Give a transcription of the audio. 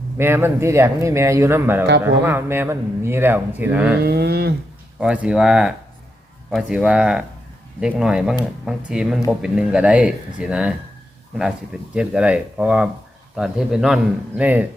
แม่มันที่แรกมีแม่อยู่นำบัด ครับผม มาแม่มันหนีแล้วจังซี่นะ ก็สิว่าเด็กน้อยบางทีมันบ่เป็นหนึ่งก็ได้จังซี่นะ มันอาจสิเป็นเจ็ดก็ได้ เพราะว่าตอนที่ไปนอนใน